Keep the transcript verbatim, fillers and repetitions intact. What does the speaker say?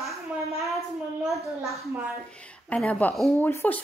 أحمر معناته ممنوع تقول أحمر. أنا بقول.